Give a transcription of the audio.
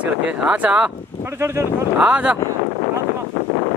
करके। अच्छा छोड़ो छोड़ो छोड़ो, आ जा।